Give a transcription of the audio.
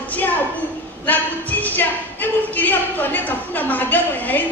Ajabu la kutisha. Hebu fikiria mtu anayetafuna maagano ya enzi.